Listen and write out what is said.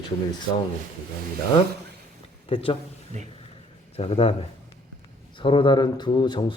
조밀성 이렇게 얘기합니다. 됐죠? 네. 자, 그 다음에 서로 다른 두 정수.